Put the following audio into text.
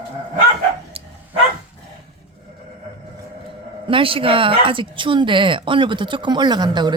날씨가 아직 추운데 오늘부터 조금 올라간다.